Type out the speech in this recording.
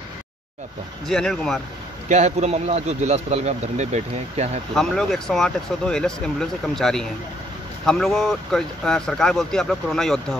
आपका? जी अनिल कुमार। क्या है पूरा मामला जो जिला अस्पताल में आप धरने बैठे हैं, क्या है पूरा? हम लोग 108 102 LS ambulance के कर्मचारी हैं। हम लोगों को सरकार बोलती है आप लोग कोरोना योद्धा।